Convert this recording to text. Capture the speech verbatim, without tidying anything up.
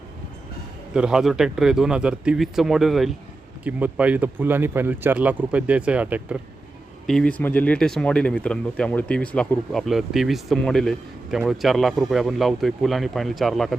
तर हा जो ट्रॅक्टर आहे, दोन हजार तेवीसचं मॉडेल राहील. किंमत पाहिजे तर फुल आणि फायनल चार लाख रुपयात द्यायचा आहे हा ट्रॅक्टर. तेवीस म्हणजे लेटेस्ट मॉडेल आहे मित्रांनो, त्यामुळे तेवीस लाख रुपये, आपलं तेवीसचं मॉडेल आहे, त्यामुळे चार लाख रुपये आपण लावतोय. फुल आणि फायनल चार लाखात.